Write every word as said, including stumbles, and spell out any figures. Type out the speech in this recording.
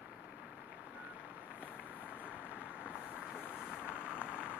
(no speech)